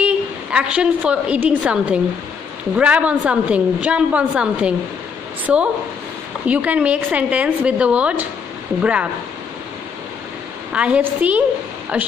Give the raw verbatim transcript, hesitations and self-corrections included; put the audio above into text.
Action for eating something, grab on something, jump on something. So you can make sentence with the word grab. I have seen a